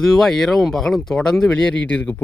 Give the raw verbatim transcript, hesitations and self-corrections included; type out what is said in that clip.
இதுவாக இரவும் பகலும் தொடர்ந்து வெளியேறிக்கிட்டு இருக்குது.